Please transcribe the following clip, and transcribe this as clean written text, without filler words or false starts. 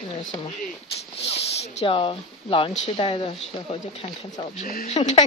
什么叫老人痴呆的时候就看看照片，看。